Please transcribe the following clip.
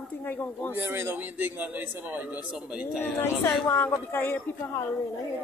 Thing I gonna go see. Yeah, right, we dig nothing. I said, oh, just somebody tired. I say I want to go because I hear people hollering. I hear.